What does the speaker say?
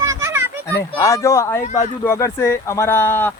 અને હા, જો આ એક બાજુ ડોગર છે અમારા.